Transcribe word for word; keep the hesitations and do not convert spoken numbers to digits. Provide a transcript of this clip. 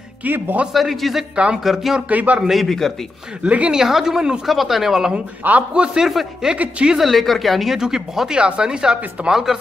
कि बहुत सारी चीजें काम करती हैं और कई बार नहीं भी करती। लेकिन यहां जो मैं नुस्खा बताने वाला हूं, आपको सिर्फ एक चीज लेकर के आनी है जो कि बहुत ही आसानी से आप इस्तेमाल कर।